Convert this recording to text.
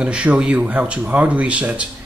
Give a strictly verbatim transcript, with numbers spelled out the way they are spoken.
Going to show you how to hard reset.